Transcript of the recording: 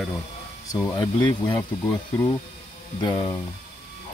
So I believe we have to go through the